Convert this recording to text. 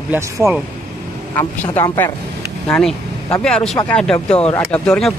12 volt 1 ampere. Nah nih, tapi harus pakai adaptor. Adaptornya